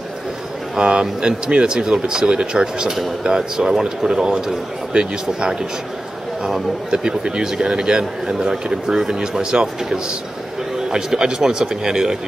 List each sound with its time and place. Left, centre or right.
0.7 s speech: right
10.9 s speech: centre